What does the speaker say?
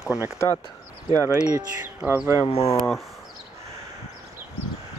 Conectat. Iar aici avem